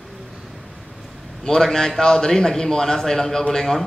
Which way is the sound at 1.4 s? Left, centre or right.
Centre.